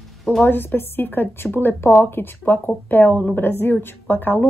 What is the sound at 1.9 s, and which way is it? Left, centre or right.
Speech, left.